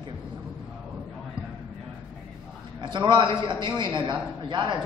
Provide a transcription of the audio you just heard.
ကျွန်တော်တို့ကလက်ရှိအသင်းဝင်နေဗျာရတဲ့။